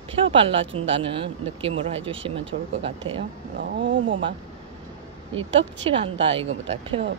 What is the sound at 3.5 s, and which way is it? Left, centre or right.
Speech, right.